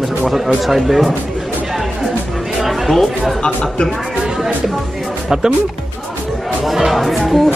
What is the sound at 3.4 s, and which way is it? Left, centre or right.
Speech, centre.